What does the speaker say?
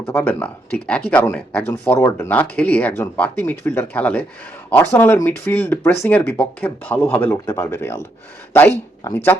করতে পারবেন না। ঠিক একই কারণে একজন ফরওয়ার্ড না খেলিয়ে একজন বাড়তি মিডফিল্ডার খেলালে আর্সেনালের মিডফিল্ড প্রেসিংয়ের বিপক্ষে ভালোভাবে লড়তে পারবে রিয়াল। তাই আমি চাচ্ছি।